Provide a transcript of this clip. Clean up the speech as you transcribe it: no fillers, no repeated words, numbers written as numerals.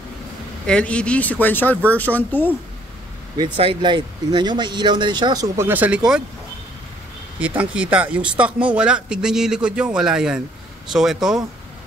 LED sequential version 2 with side light. Tingnan nyo, may ilaw na rin siya. So pag nasa likod, kitang-kita. Yung stock mo, wala. Tignan nyo yung likod nyo, wala yan. So ito,